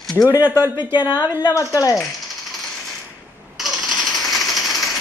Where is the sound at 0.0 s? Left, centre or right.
Centre.